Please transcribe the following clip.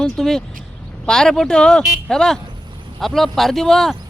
तुम्ही पायरे पोटे हो. हे बा आपलं पारधी बा.